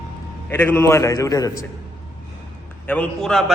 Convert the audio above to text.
এটা কিন্তু ময়লা, এই যে উঠে যাচ্ছে। এবং পুরা।